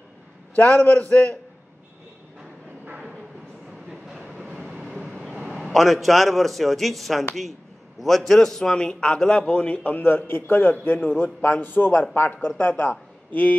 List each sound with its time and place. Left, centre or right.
0.9 s a man's voice: left
2.8 s vehicle: right
3.9 s train: centre
5.2 s a man's voice: centre
9.5 s a man's voice: left
13.3 s a man's voice: left